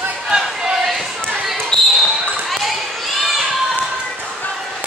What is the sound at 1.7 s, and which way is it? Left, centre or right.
Basketball bounce, left.